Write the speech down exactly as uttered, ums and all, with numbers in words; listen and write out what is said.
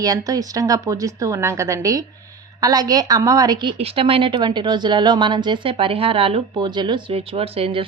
ఎంతో ఇష్టంగా పూజిస్తూ ఉన్నాం కదండి. అలాగే అమ్మవారికి ఇష్టమైనటువంటి రోజులలో మనం చేసే పరిహారాలు, పూజలు, స్విచ్ వర్డ్స్, ఏంజల్స్.